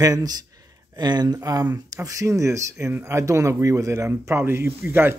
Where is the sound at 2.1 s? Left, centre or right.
Right.